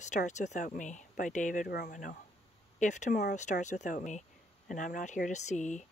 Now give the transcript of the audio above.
Starts Without Me by David Romanow. If tomorrow starts without me, and I'm not here to see